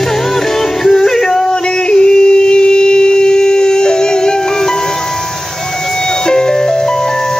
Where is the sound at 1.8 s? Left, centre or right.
Left.